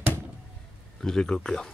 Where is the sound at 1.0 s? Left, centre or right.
Centre.